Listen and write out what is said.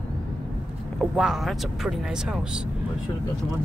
Wow, that's a pretty nice house. I should have got the one.